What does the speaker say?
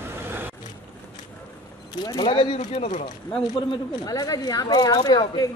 मलाइका जी रुकिए ना थोड़ा। मैम ऊपर में रुकिए ना। मलाइका जी यहाँ पे, यहाँ पे।